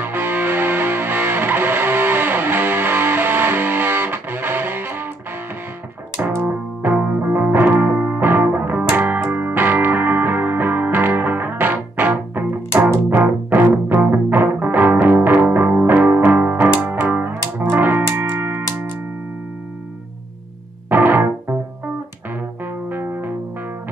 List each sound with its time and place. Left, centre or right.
0.0 s music: right
6.8 s music: right
20.9 s music: right